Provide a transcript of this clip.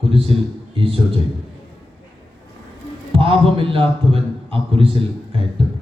കുരിശിൽ ഈശോ ചെയ്തു. പാപമില്ലാത്തവൻ ആ കുരിശിൽ കയറ്റപ്പെട്ടു.